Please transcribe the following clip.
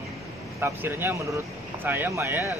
Tafsirnya menurut saya mah ya.